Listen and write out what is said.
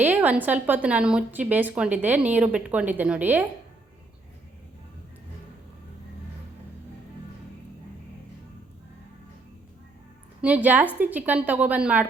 ಒಂದು ಸ್ವಲ್ಪ ಹೊತ್ತು ನಾನು ಮುಚ್ಚಿ ಬೇಯಿಸ್ಕೊಂಡಿದ್ದೆ, ನೀರು ಬಿಟ್ಕೊಂಡಿದ್ದೆ ನೋಡಿ. ನೀವು ಜಾಸ್ತಿ ಚಿಕನ್ ತೊಗೊಬಂದು.